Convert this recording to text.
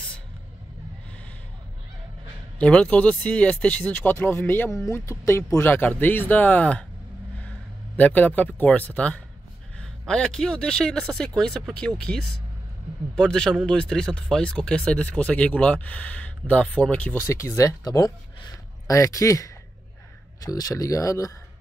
Lembrando que eu uso esse STX 2496 há muito tempo já, cara. Desde da época da Picape Corsa, tá? Aí aqui eu deixei nessa sequência porque eu quis. Pode deixar no 1, 2, 3, tanto faz. Qualquer saída você consegue regular da forma que você quiser, tá bom? Aí aqui, deixa eu deixar ligado.